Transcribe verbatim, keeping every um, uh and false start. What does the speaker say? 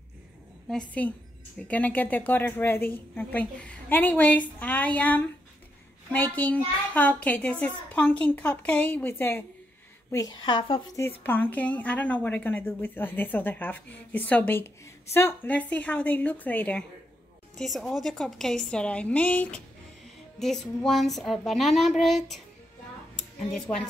Let's see. We're gonna get the gutter ready and clean. Anyways, I am making cupcake. This is pumpkin cupcake with a with half of this pumpkin. I don't know what I'm gonna do with this other half. It's so big. So let's see how they look later. These are all the cupcakes that I make. These ones are banana bread, and this one.